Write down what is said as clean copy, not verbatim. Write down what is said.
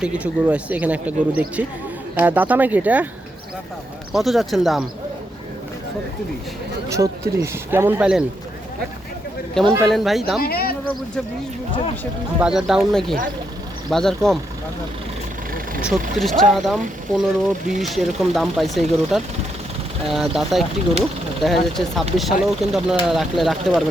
কিছু গরু আসছে, এখানে একটা গরু দেখছি। দাতা নাকি এটা? কত যাচ্ছেন দাম? 36। কেমন পাইলেন? কেমন পাইলেন ভাই দাম? বাজার ডাউন নাকি? বাজার কম? 36 চা দাম, 15-20 এরকম দাম পাইছে এই গরুটার। দাতা একটি গরু, দেখা যাচ্ছে 26 সালেও কিন্তু আপনারা রাখলে রাখতে পারবেন।